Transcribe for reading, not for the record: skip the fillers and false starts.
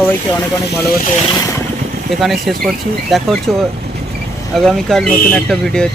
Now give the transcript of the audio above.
সবাইকে অনেক অনেক ভালোবাসা জানিয়ে এখানে শেষ করছি। দেখা হচ্ছে আগামীকাল নতুন একটা ভিডিও।